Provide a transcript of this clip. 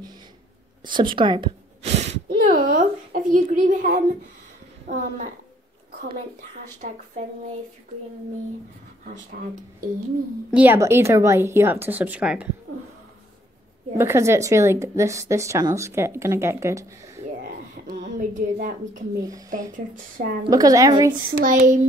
Subscribe. No, if you agree with him, comment hashtag Finlay. If you agree with me, hashtag Amy. Yeah, but either way, you have to subscribe. Yeah. Because it's really, this channel's gonna get good. Yeah, and when we do that, we can make better channels. Because every like slime.